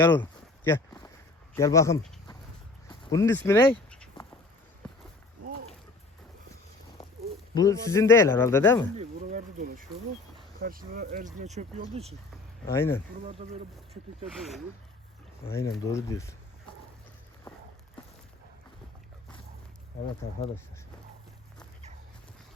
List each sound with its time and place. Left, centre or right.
0.0 s a sound: centre
1.5 s speech: centre
3.0 s a sound: centre
7.5 s speech: centre
9.0 s speech: right
12.6 s speech: centre
13.4 s speech: right
14.3 s speech: centre
15.5 s speech: centre